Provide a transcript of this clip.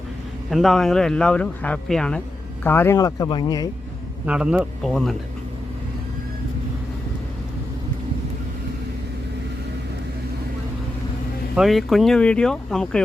എന്താണെങ്കിലും എല്ലാവരും ഹാപ്പിയാണ്. കാര്യങ്ങളൊക്കെ ഭംഗിയായി നടന്ന് പോകുന്നുണ്ട്. അപ്പോൾ ഈ കുഞ്ഞു വീഡിയോ നമുക്ക്.